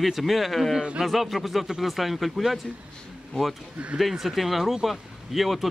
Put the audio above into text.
Дивіться, ми на завтра, послезавтра предоставимо калькуляцію. От, буде ініціативна група, є от.